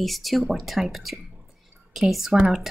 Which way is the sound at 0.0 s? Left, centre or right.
Centre.